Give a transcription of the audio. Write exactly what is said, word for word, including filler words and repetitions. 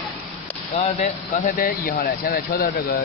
刚才在刚才在一上了，现在调到这个。